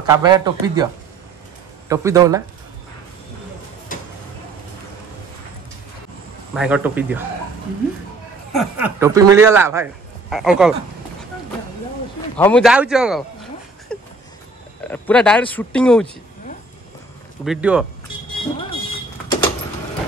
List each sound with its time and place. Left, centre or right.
0.0 s speech: centre
1.9 s speech: centre
6.5 s speech: centre
8.5 s speech: centre
12.4 s speech: centre
17.5 s speech: centre